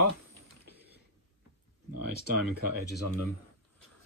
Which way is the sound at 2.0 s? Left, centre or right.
Right.